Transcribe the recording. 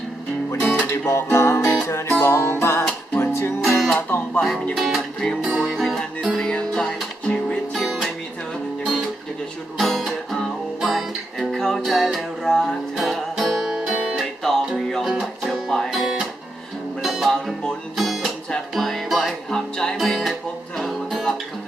วันนี้เธอได้บอกลาวันนี้เธอได้บอกมาเมื่อถึงเวลาต้องไปมันยังไม่ทันเตรียมตัวยังไม่ทันได้เตรียมใจ ชีวิตที่ไม่มีเธออยากจะหยุดอยากจะชุดรั้งเธอเอาไว้แต่เข้าใจและรักเธอ เลยต้องยอมปล่อยเธอไป มันลำบากลำบนทุกทนแทบไม่ไหวห้ามใจไม่ให้พบเธอมันกลับคำ